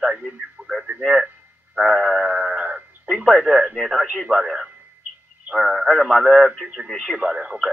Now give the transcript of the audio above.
တပ်ရင်းတွေကိုလည်း ဒီနေ့ သိမ်းပိုက်တဲ့အနေအထားရှိပါတယ်။ အဲ့ဒီမှာလည်း ဖြစ်စဉ်တွေရှိပါတယ်။ ဟုတ်ကဲ့။